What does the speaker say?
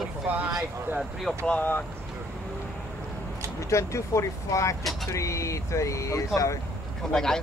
5, 3 o'clock. Between 2:45 to 3:30. Come back.